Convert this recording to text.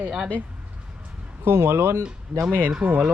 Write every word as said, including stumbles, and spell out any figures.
อาร์ตดิ คู่หัวโล้นยังไม่เห็นคู่หัวโล้น.